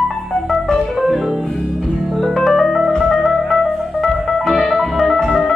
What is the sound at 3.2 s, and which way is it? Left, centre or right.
Music, centre.